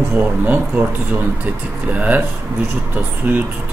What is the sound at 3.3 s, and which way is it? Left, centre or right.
Speech, right.